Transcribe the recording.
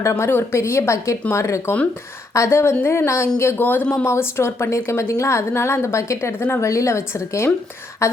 மாதிரி ஒரு பெரிய பக்கெட் மாதிரி இருக்கும். அதை வந்து நான் இங்கே கோதுமை மாவு ஸ்டோர் பண்ணியிருக்கேன் பார்த்தீங்களா, அதனால அந்த பக்கெட் எடுத்து நான் வெளியில் வச்சுருக்கேன். அது.